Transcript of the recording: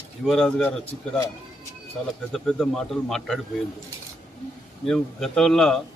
యువరాజు గారు వచ్చి ఇక్కడ చాలా పెద్ద పెద్ద మాటలు మాట్లాడిపోయింది. మేము గతంలో